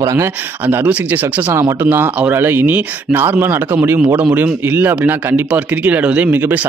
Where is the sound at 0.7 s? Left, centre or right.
Right.